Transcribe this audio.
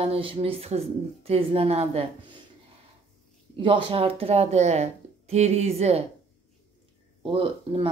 Tezlanadi, yoshartiradi teringizni. U nima.